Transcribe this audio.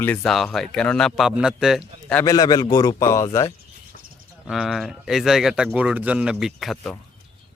যাওয়া হয়, কেননা পাবনাতে অ্যাভেলেবেল গরু পাওয়া যায়। এই জায়গাটা গরুর জন্য বিখ্যাত।